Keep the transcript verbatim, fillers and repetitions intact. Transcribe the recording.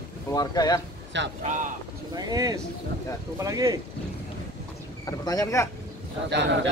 Keluarga ya. Siap. Nangis. Ya. Jumpa lagi. Ada pertanyaan nggak? Siap.